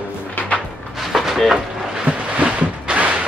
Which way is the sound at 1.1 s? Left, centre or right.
Centre.